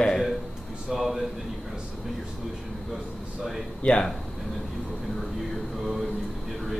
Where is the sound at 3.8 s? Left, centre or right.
Left.